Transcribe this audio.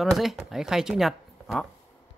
Cho nó dễ. Đấy, khay chữ nhật. Đó.